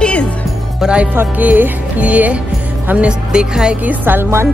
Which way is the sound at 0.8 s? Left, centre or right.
Centre.